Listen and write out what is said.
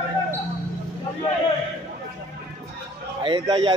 Ahí está ya.